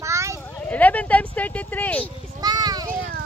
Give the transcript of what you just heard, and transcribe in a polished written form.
11 times 33. 5.